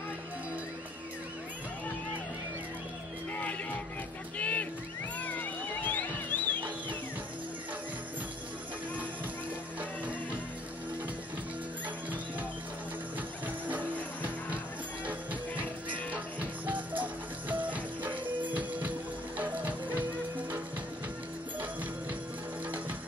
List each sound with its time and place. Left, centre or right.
4.4 s music: left
13.7 s music: right
16.1 s music: right